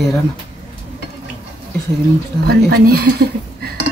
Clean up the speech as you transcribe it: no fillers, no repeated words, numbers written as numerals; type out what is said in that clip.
हेर न यसरी। फनफनी।